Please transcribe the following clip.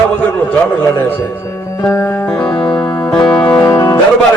વગરનું ધડ લડે છે. દરબાર.